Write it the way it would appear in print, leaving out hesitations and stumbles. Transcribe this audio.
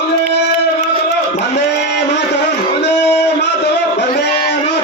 Vande Mataram. Vande Mataram. Vande.